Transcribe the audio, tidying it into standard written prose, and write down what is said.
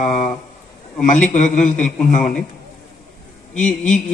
మళ్ళీ కృతజ్ఞతలు తెలుపుకుంటున్నామండి. ఈ ఈ.